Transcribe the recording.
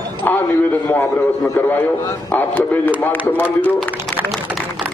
आ निवेदन मूं आपरे वश में करवायो। आप सबे जे मान सम्मान दीधो।